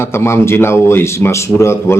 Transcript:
તમામ જિલ્લાઓ હોય, જેમાં સુરત,